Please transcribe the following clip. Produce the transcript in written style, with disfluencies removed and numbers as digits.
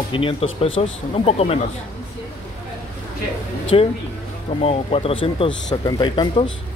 500 pesos, un poco menos. Sí, como 470 y tantos.